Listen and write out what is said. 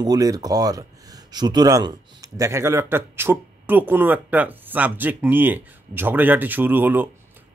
মঙ্গলের ঘর। সুতরাং দেখা গেল একটা ছোট্ট কোনো একটা সাবজেক্ট নিয়ে ঝগড়াঝাটি শুরু হলো।